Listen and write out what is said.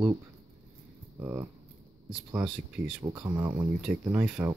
Loop. This plastic piece will come out when you take the knife out.